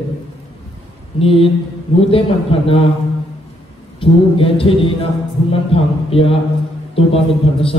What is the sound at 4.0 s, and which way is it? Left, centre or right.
A man's voice, left.